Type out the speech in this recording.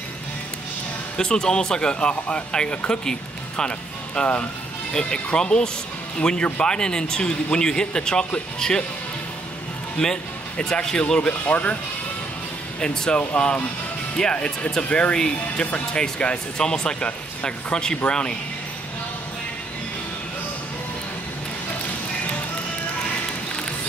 This one's almost like a cookie, kind of. It crumbles. When you're biting into, when you hit the chocolate chip mint, it's actually a little bit harder. And so, yeah, it's a very different taste, guys. It's almost like a crunchy brownie.